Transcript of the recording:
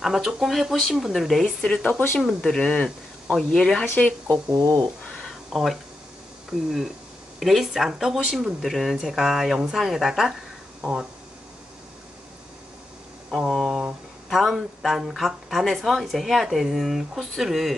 아마 조금 해보신 분들은, 레이스를 떠보신 분들은 이해를 하실 거고, 그 레이스 안 떠보신 분들은 제가 영상에다가 다음 단 각 단에서 이제 해야 되는 코스를